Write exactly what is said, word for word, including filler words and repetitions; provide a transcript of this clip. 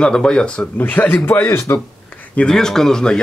Надо бояться. Ну, я не боюсь, но недвижка нужна.